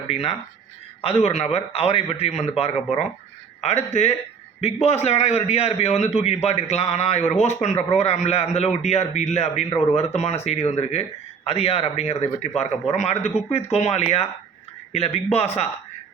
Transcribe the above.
அப்படின்னா அது ஒரு நபர், அவரை பற்றியும் வந்து பார்க்க போகிறோம். அடுத்து பிக் பாஸில் வேணால் இவர் டிஆர்பியை வந்து தூக்கி நிப்பாட்டிருக்கலாம், ஆனால் இவர் ஹோஸ்ட் பண்ணுற ப்ரோக்ராமில் அந்தளவுக்கு டிஆர்பி இல்லை அப்படின்ற ஒரு வருத்தமான செய்தி வந்திருக்கு. அது யார் அப்படிங்கிறதை பற்றி பார்க்க போகிறோம். அடுத்து குக் வித் கோமாளியா இல்லை பிக் பாஸா?